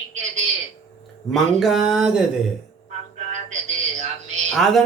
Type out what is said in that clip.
மங்காதது. மங்காதது. ஆமென். அதன்.